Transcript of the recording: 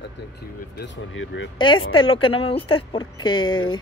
Este lo que no me gusta es porque